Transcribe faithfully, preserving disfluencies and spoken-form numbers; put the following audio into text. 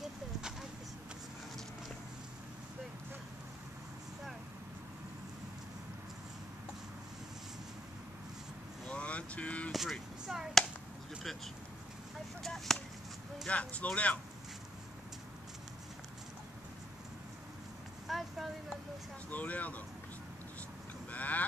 Get the accuracy. Wait, uh, sorry. One, two, three. Sorry. That was a good pitch. I forgot to. Yeah, slow down. That's probably my most accurate. Slow down though. Just, just come back.